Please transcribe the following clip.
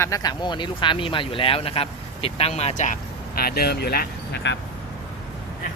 หน้ากากโม่งอันนี้ลูกค้ามีมาอยู่แล้วนะครับ ติดตั้งมาจากเดิมอยู่แล้วนะครับ